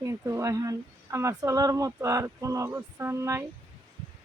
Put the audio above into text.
কিন্তু এখন আমার চলার মতো আর কোনো অবস্থান নাই।